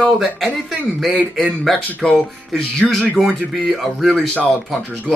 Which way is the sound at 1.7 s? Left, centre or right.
Centre.